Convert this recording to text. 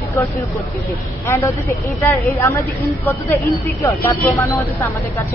Feel করতেছি। And হচ্ছে এটা আমরা যে কতটা ইনসিকিউর তার প্রমাণও হচ্ছে আমাদের কাছে।